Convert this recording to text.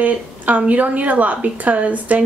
You don't need a lot because then